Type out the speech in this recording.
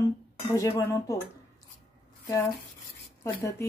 भजे बनवतो त्या पद्धती.